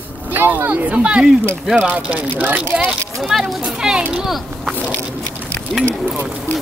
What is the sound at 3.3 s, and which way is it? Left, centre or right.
Speech, centre.